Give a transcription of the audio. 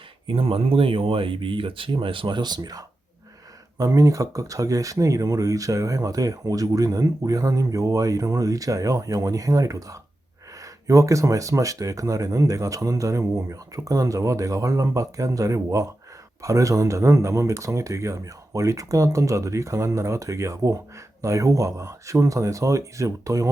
이는 만군의 여호와의 입이 이같이 말씀하셨음이라. 만민이 각각 자기의 신의 이름을 의지하여 행하되 오직 우리는 우리 하나님 여호와의 이름을 의지하여 영원히 행하리로다. 여호와께서 말씀하시되 그날에는 내가 저는 자를 모으며 쫓겨난 자와 내가 환난 받게 한 자를 모아 발을 저는 자는 남은 백성이 되게 하며 멀리 쫓겨났던 자들이 강한 나라가 되게 하고 나 여호와가 시온산에서 이제부터.